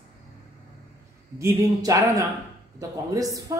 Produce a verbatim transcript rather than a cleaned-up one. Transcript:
Giving charana to the Congress.